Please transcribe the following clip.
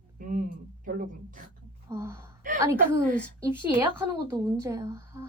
별로군. 아, 아니 그 입시 예약하는 것도 문제야.